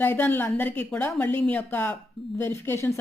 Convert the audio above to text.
రైతన్నులందరికీ కూడా మళ్ళీ మీ యొక్క వెరిఫికేషన్స్.